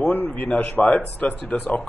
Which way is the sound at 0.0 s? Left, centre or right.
Left.